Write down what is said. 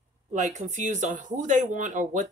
Like confused on who they want or what